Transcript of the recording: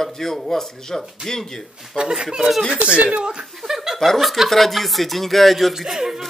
Где у вас лежат деньги, и по русской традиции деньга идет к